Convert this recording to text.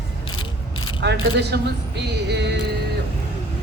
Arkadaşımız bir